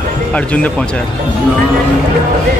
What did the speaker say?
अर्जुन ने पहुंचाया था।